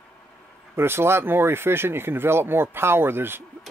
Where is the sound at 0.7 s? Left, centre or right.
Right.